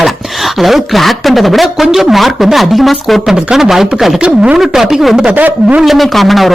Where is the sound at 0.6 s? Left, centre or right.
Centre.